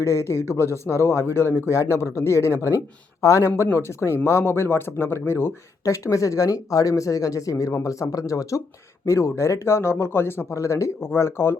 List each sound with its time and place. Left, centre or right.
0.0 s speech: left
1.5 s speech: left
3.7 s speech: left
5.8 s speech: left
9.0 s speech: left
10.5 s speech: left
11.1 s speech: left